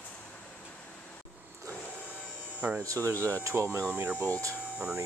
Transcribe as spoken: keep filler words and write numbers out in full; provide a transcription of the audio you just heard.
Alright, so there's a twelve millimeter bolt underneath.